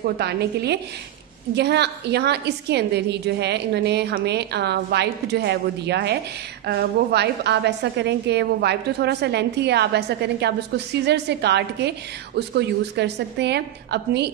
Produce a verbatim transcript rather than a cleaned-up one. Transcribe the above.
को उतारने के लिए यहाँ यहाँ इसके अंदर ही जो है इन्होंने हमें वाइप जो है वो दिया है। आ, वो वाइप आप ऐसा करें कि वो वाइप तो थोड़ा सा लेंथी है, आप ऐसा करें कि आप उसको सीज़र से काट के उसको यूज़ कर सकते हैं अपनी।